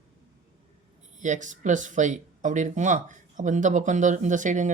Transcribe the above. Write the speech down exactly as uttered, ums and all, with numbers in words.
X plus five அப்படி இருக்குமா? அப்போ இந்த பக்கம் இந்த இந்த சைடு.